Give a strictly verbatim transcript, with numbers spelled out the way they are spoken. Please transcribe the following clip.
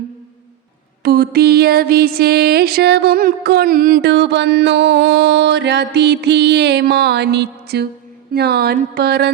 പുതിയ വിശേഷവും കൊണ്ടുവന്നോരതിഥിയെ മാനിച്ചു ഞാൻ പറ.